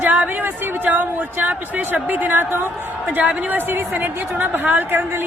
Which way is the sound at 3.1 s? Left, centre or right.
Right.